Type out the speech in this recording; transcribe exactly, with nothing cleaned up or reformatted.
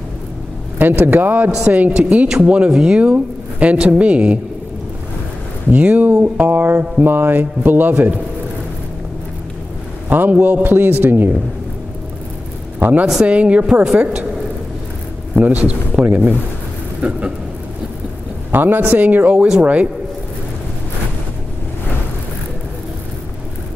And to God saying to each one of you and to me, you are my beloved. I'm well pleased in you. I'm not saying you're perfect. Notice he's pointing at me. I'm not saying you're always right.